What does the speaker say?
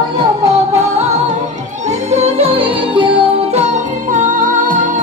有宝宝，民族主义就中华。